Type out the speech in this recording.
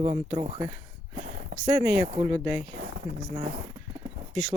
Вам трохи. Все не як у людей, не знаю. Пішла.